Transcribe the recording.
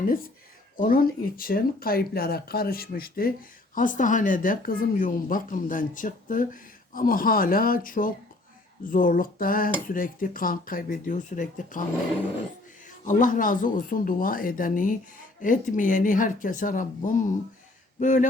Onun için kayıplara karışmıştı. Hastahanede kızım yoğun bakımdan çıktı ama hala çok zorlukta, sürekli kan kaybediyor, sürekli kan veriyoruz. Allah razı olsun dua edeni, etmeyeni herkese Rabbim böyle.